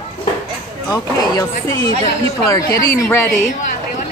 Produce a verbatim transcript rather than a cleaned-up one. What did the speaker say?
Okay, you'll see that people are getting ready.